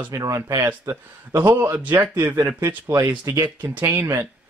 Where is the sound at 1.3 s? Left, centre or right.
Right.